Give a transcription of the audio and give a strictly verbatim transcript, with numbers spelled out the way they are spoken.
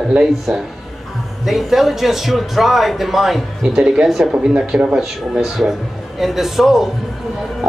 Lejce. The intelligence should drive the mind, Inteligencja powinna kierować umysłem, and the soul. A